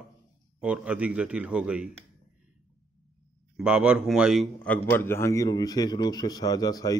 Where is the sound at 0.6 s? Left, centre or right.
Centre.